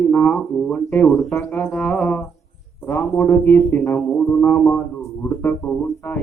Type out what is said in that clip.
నా ఊ అంటే ఉడత కదా. రాముడు గీసిన మూడు నామాలు ఉడతకు ఉంటాయి.